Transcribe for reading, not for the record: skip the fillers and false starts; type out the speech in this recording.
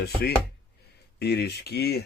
Пиріжки.